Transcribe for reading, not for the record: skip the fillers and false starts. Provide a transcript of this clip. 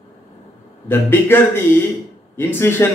The bigger the incision